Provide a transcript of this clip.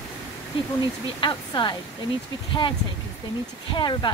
People need to be outside, they need to be caretakers, they need to care about